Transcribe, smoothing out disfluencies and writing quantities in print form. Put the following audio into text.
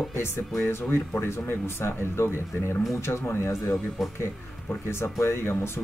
Este puede subir, por eso me gusta el Doge, tener muchas monedas de Doge. ¿Por qué? Porque esta puede, digamos, subir.